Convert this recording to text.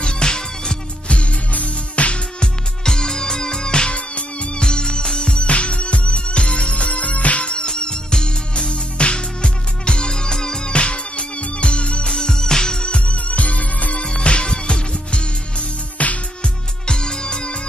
(no speech)